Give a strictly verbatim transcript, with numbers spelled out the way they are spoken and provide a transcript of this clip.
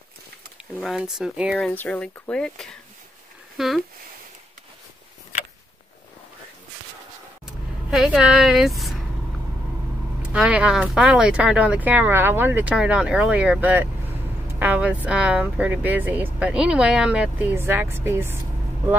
And run some errands really quick. Hmm. Hey guys. I um, finally turned on the camera. I wanted to turn it on earlier, but I was um, pretty busy. But anyway, I'm at the Zaxby's.